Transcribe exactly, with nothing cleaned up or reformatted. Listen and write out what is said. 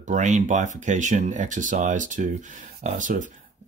Brain bifurcation exercise to uh, sort of